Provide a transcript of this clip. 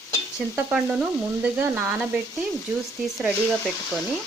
చింతపండును ముందుగా నానబెట్టి జ్యూస్ తీసి రెడీగా పెట్టుకొని.